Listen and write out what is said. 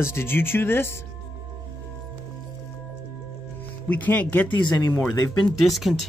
Did you chew this? We can't get these anymore. They've been discontinued.